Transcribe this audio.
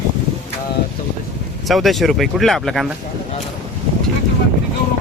1400 रुपये. कुठला आपला कांदा?